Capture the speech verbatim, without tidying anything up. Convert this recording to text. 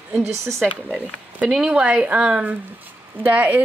In just a second, baby. But anyway, um, that is.